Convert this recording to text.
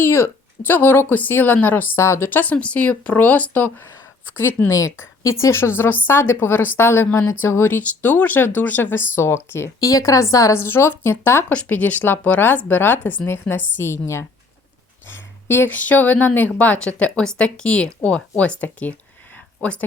Цього року сіяла на розсаду, часом сію просто в квітник. І ці, що з розсади, повиростали в мене цьогоріч дуже-дуже високі. І якраз зараз в жовтні також підійшла пора збирати з них насіння. І якщо ви на них бачите ось такі, ось такі.